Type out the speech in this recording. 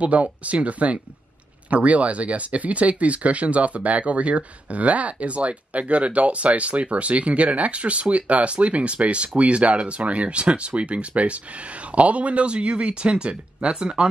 People don't seem to think or realize, I guess, if you take these cushions off the back over here, that is like a good adult-sized sleeper. So you can get an extra sleeping space squeezed out of this one right here. Sweeping space. All the windows are UV tinted. That's an